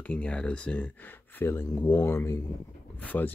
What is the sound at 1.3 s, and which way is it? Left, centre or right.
Speech, left.